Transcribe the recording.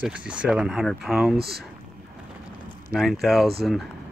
6,700 pounds, 9,000.